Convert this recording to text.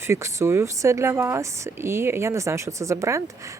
Фіксую все для вас. І я не знаю, що це за бренд.